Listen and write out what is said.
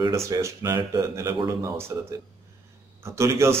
ശ്രേഷ്ഠനായിട്ട് നിലകൊള്ളുന്ന അവസരത്തിൽ കത്തോലിക്ക.